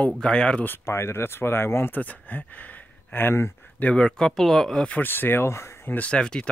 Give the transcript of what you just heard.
Gallardo Spyder. That's what I wanted. And there were a couple for sale in the 70,000.